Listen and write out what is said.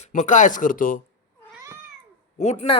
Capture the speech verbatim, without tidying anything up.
मग कायच करतो? उठ ना.